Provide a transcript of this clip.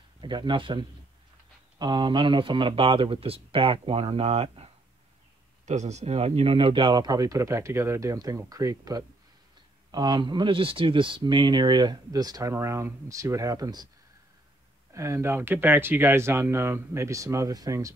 I got nothing. I don't know if I'm going to bother with this back one or not. Doesn't, you know, no doubt I'll probably put it back together. The damn thing will creak, but I'm going to just do this main area this time around and see what happens. And I'll get back to you guys on maybe some other things.